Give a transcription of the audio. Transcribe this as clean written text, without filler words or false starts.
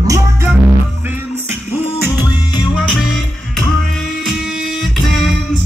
Ragamuffins, ooh, you are me. Greetings.